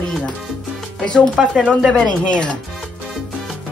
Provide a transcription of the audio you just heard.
Eso es un pastelón de berenjena.